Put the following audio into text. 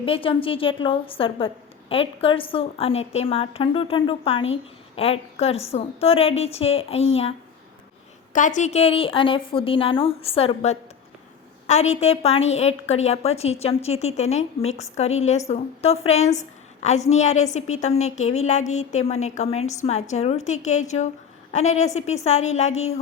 2 ચમચી જેટલો શરબત એડ કરશું અને તેમાં ઠંડુ ઠંડુ પાણી એડ કરશું. તો રેડી છે અહીંયા કાચી કેરી અને ફુદીનાનો શરબત. આ રીતે પાણી એડ કર્યા પછી ચમચીથી તેને મિક્સ કરી લેશું. તો ફ્રેન્ડ્સ, આજની આ રેસીપી તમને કેવી લાગી તે મને કમેન્ટ્સમાં જરૂરથી કહેજો અને રેસીપી સારી લાગી.